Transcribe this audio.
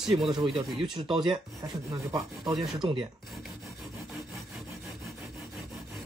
细磨的时候一定要注意，尤其是刀尖，还是那句话，刀尖是重点。